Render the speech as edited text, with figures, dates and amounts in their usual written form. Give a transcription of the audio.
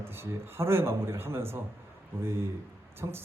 하루의 마무리를 하면서 우리 청취.